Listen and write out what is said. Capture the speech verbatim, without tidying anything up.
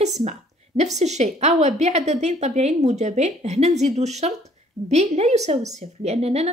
قسمة. نفس الشيء A و B عددين طبيعيين موجبين، هنا نزيدو الشرط B لا يساوي الصفر لأننا.